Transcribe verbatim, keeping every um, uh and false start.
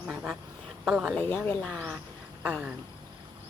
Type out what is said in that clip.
หมายว่าตลอดระยะเวลา